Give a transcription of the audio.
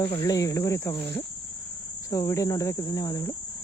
ಒಳ್ಳೆಯ ಇಳುವರಿ ತಗೋಬೋದು. ಸೊ ವಿಡಿಯೋ ನೋಡೋದಕ್ಕೆ ಧನ್ಯವಾದಗಳು.